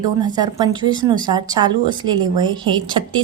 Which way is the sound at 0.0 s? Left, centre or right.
Centre.